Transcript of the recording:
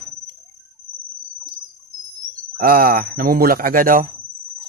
Ah, namumula ka agad oh.